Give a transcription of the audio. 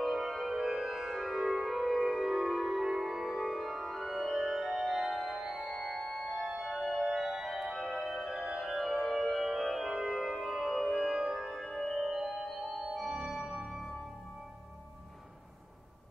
(no speech)